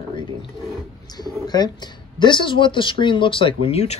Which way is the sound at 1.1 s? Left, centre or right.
Centre.